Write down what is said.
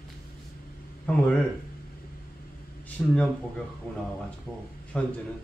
형을 10년 복역하고 나와가지고 현재는.